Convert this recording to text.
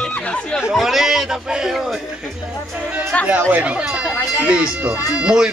Bonito, feo. Ya, bueno. Listo. Muy